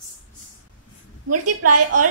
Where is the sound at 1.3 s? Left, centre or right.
Right.